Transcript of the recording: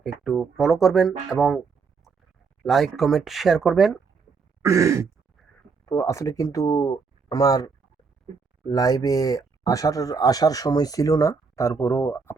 একটু ফলো করবেন এবং like, comment, share করবেন। তো আসলে কিন্তু আমার লাইভে আসার সময় ছিল না, তারপরও।